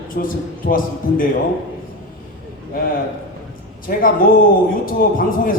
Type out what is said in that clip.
좋았을 텐데요. 제가 뭐 유튜브 방송에서.